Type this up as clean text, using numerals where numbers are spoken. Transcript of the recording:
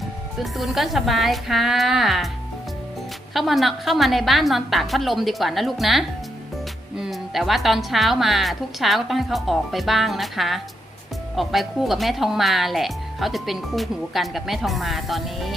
ตุนตุนก็สบายค่ะ เข้ามาในบ้านนอนตากพัดลมดีกว่านะลูกนะ แต่ว่าตอนเช้ามาทุกเช้าก็ต้องให้เขาออกไปบ้างนะคะ ออกไปคู่กับแม่ทองมาแหละ เขาจะเป็นคู่หูกันกับแม่ทองมาตอนนี้